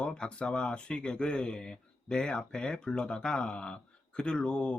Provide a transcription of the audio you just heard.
박사와 수의객을 내 앞에 불러다가 그들로